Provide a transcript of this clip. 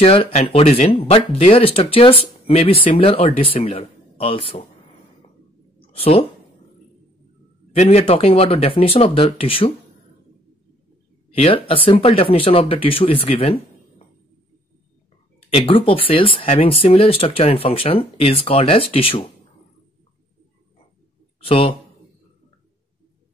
And origin, but their structures may be similar or dissimilar also. So when we are talking about the definition of the tissue, here a simple definition of the tissue is given. A group of cells having similar structure and function is called as tissue. So